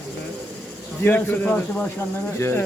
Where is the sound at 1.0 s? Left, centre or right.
Left.